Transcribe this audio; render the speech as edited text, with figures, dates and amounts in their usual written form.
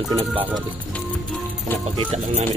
Pinagbawal. Pinapakita lang namin.